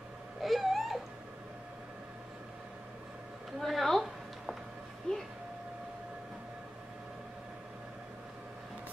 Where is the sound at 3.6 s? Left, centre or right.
Centre.